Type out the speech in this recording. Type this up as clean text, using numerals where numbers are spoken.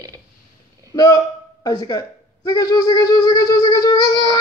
No. Ahí se cae. Se cayó, se cayó, se cayó, se cayó, se cayó.